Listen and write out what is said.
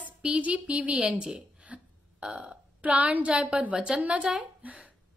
PGPVNJ, प्राण जाए पर वचन न जाए।